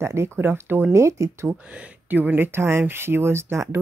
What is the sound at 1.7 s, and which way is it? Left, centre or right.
Speech, right.